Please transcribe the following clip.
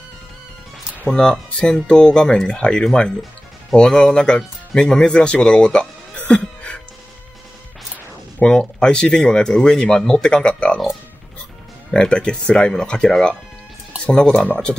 こんな戦闘画面に入る前に、なんか、今珍しいことが起こった。この IC ペンギンのやつが上に今乗ってかんかった。何やったっけ、スライムのかけらが。そんなことあんの？ちょっと。